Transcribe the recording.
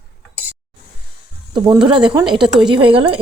তো বন্ধুরা দেখুন, এটা তৈরি হয়ে গেল।